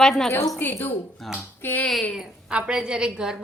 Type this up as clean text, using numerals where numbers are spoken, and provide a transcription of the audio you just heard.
એવું કીધું કે આપણે જ્યારે ઘર.